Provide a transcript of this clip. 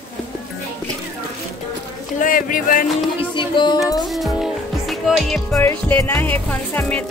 Hello everyone, किसी को ये पर्स लेना है खोंसा में।